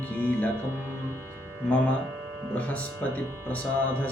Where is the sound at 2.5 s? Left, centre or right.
Left.